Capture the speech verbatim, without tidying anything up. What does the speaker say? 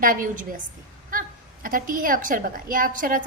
डावी उजवी असते. हां, आता टी हे अक्षर बघा, या अक्षराचा.